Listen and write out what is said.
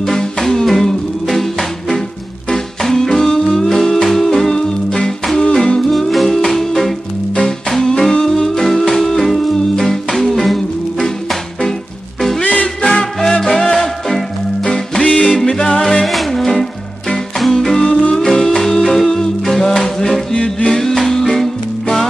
Ooh, ooh, ooh, ooh, ooh. Please don't ever leave me, darling. Ooh, 'cause if you do, my